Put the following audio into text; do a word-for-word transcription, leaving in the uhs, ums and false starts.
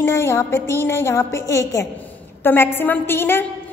है, यहाँ पे तीन है, यहाँ पे एक है, तो मैक्सिमम तीन है।